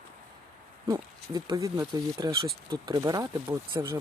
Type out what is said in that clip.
Ну, відповідно, тоді треба щось тут прибирати, бо це вже.